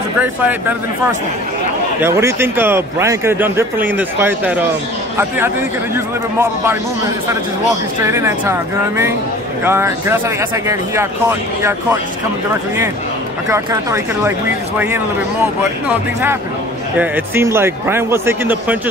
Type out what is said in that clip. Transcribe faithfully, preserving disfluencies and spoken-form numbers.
It was a great fight, better than the first one. Yeah, what do you think uh, Brian could have done differently in this fight? That um, I think I think he could have used a little bit more upper body movement instead of just walking straight in that time. You know what I mean? Uh, cause that's how, that's how he got caught. He got caught just coming directly in. I could have thought he could have like weaved his way in a little bit more, but you know, things happen. Yeah, it seemed like Brian was taking the punches.